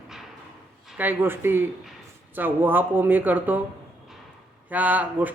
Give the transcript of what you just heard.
काही गोष्टीचा उहापोह मी करतो. ह्या गोष्टी.